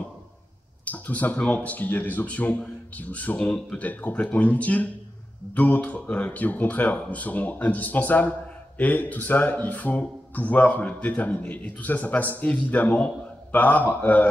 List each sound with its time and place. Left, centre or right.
0.8 s speech: centre